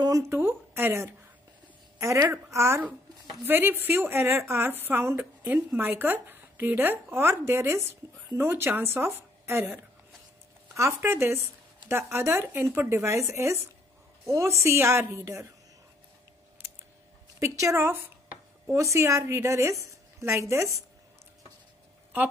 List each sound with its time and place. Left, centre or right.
0.3 s a woman's voice: right
17.4 s a woman's voice: right